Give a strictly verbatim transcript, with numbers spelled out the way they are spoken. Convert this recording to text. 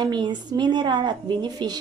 Vitamins, mineral at beneficial.